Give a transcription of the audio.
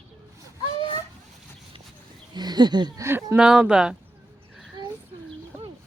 Nə oldu?